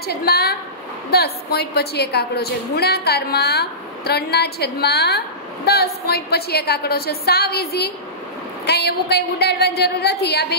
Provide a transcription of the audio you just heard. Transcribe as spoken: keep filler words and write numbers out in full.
છેદમાં દસ, પોઈન્ટ પછી એક આંકડો છે. ગુણાકારમાં ત્રણના છેદમાં દસ, પોઈન્ટ પછી એક આંકડો છે. સાવ ઇઝી, કાંઈ એવું કંઈ ઉડાડવાની જરૂર નથી. આ બે.